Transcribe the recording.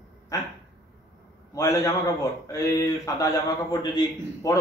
হ্যাঁ, ময়লা জামা কাপড়, এই সাদা জামা কাপড় যদি পরো।